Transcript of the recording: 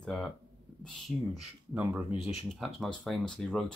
A huge number of musicians, perhaps most famously.